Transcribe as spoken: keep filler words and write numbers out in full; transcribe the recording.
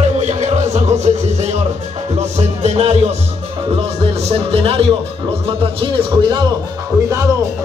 Bullanguero de San José, sí señor. Los centenarios, los del centenario, los matachines, cuidado, cuidado.